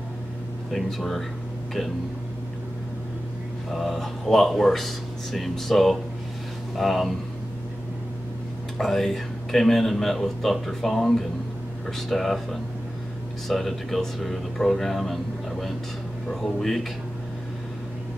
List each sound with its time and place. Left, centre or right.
0.7 s speech: centre
3.7 s speech: centre
8.7 s speech: centre
16.3 s speech: centre